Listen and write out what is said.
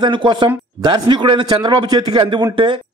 కోసం దార్శనికుడైన చంద్రబాబు చేతికి అంది ఉంటే.